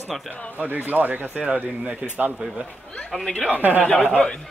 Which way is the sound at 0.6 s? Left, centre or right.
Right.